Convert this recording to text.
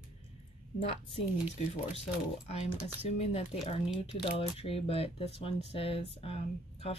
Not seen these before, so I'm assuming that they are new to Dollar Tree, but this one says coffee.